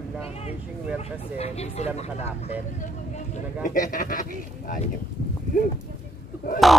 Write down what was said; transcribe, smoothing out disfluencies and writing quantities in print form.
Lang, wishing well kasi hindi sila makalapit. Talaga. Ayun.